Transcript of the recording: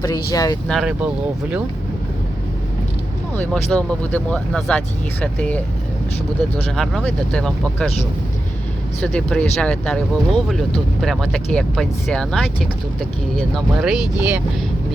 Приїжджають на риболовлю. Ну і, можливо, ми будемо назад їхати, що буде дуже гарно видно, то я вам покажу. Сюди приїжджають на риболовлю, тут прямо такий як пансіонатик, тут такі номери є.